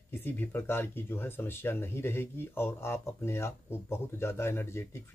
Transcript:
किसी भी प्रकार की जो है समस्या नहीं रहेगी और आप अपने आप को बहुत ज़्यादा एनर्जेटिक।